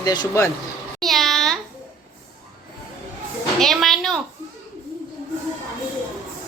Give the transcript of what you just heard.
દેશું બંધ. એ માનો.